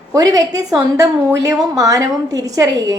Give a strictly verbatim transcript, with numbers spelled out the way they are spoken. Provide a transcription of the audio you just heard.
ഒരു വ്യക്തി സ്വന്തം മൂല്യവും മാനവും തിരിച്ചറിയുകയും.